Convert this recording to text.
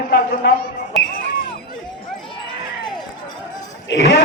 చూద్దాం.